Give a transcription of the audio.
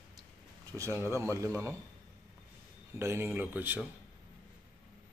చూసాం కదా, మళ్ళీ మనం డైనింగ్లోకి వచ్చాం.